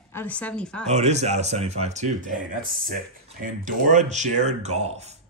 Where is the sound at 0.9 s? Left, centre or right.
Right.